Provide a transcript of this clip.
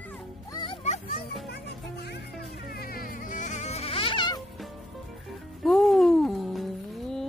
Ooh.